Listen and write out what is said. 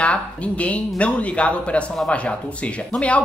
Ninguém não ligado à Operação Lava Jato, ou seja, nomear